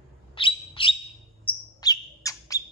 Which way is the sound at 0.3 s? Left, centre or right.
Centre.